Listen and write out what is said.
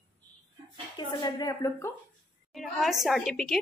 कैसा लग रहा है आप लोग को? ये रहा सर्टिफिकेट।